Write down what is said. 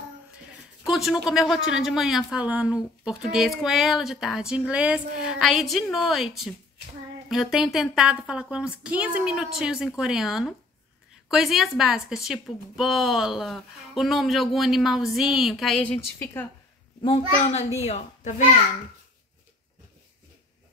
Continuo com a minha rotina de manhã falando português com ela, de tarde inglês. Aí de noite eu tenho tentado falar com ela uns 15 minutinhos em coreano. Coisinhas básicas, tipo bola, o nome de algum animalzinho, que aí a gente fica montando ali, ó, tá vendo?